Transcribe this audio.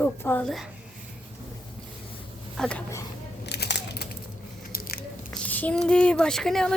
Çok pahalı. Aga be. Şimdi başka ne alabilirim?